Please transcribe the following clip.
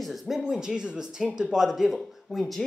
Remember when Jesus was tempted by the devil? When